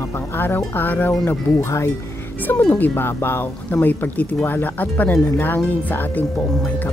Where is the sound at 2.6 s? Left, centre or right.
Left.